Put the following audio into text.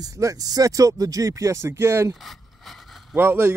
Let's set up the GPS again. Well, there you go.